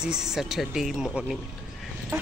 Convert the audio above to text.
This Saturday morning.